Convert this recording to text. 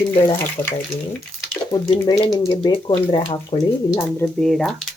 ಉದ್ದಿನಬೇಳೆ ಹಾಕ್ಕೋತಾ ಇದ್ದೀನಿ. ಉದ್ದಿನಬೇಳೆ ನಿಮಗೆ ಬೇಕು ಅಂದರೆ ಹಾಕ್ಕೊಳ್ಳಿ, ಇಲ್ಲಾಂದರೆ ಬೇಡ.